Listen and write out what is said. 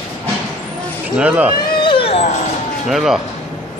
Schneller. Schneller.